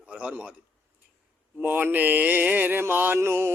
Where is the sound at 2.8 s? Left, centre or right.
Right.